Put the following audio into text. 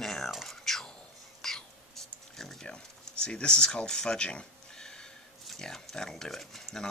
Now, here we go. See, this is called fudging. Yeah, that'll do it. Then